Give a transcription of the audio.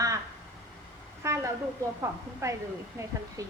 าก คาดแล้วดูตัวผอมขึ้นไปเลยในทันที